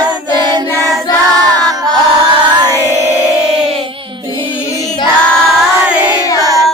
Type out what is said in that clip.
नज़र आए दीदार।